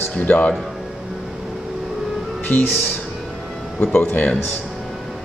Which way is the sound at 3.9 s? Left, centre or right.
Left.